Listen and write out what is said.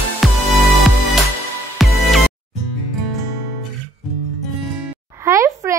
Hi friends.